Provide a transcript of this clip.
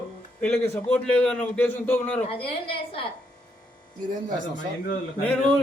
వీళ్ళకి సపోర్ట్ లేదు అన్న ఉద్దేశంతో ఉన్నారు. అదేం లేదు సార్. మీరేం చేస్తారు సార్? నేను.